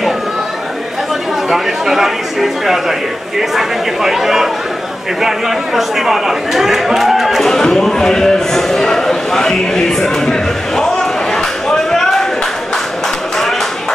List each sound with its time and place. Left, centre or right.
1.5 s a man's voice: centre
5.8 s a man's voice: centre
7.4 s speech: centre
11.3 s a sound: centre